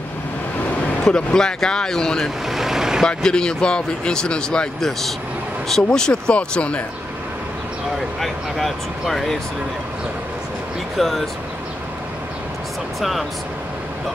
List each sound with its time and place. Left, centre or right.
1.0 s speech: centre
2.4 s vehicle: centre
3.2 s speech: centre
8.2 s speech: centre
11.0 s speech: centre